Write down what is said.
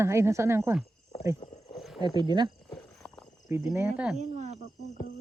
Ay, nasaan na ang kwan? Ay, pwede na. Pwede na yata. Yan, mahaba pong gawin.